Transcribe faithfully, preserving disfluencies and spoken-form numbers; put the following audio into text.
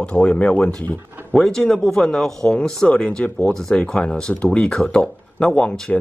头也没有问题。围巾的部分呢，红色连接脖子这一块呢是独立可动。那往前。